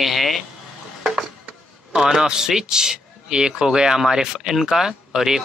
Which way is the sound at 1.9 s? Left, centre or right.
Centre.